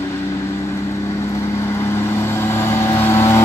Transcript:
(no speech)